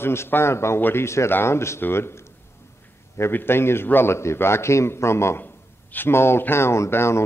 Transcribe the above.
Inspired by what he said, I understood everything is relative. I came from a small town down on